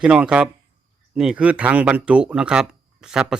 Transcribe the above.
พี่น้องครับ นี่คือถังบรรจุนะครับสรรพ